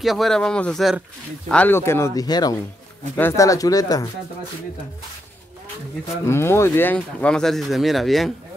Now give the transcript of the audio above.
Aquí afuera vamos a hacer algo que nos dijeron. ¿Dónde está la chuleta? Muy bien, vamos a ver si se mira bien.